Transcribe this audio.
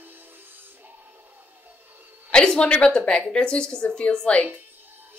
I just wonder about the backup dancers because it feels like.